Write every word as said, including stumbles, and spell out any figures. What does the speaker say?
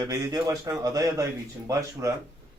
Belediye Başkanı aday adaylığı için başvuran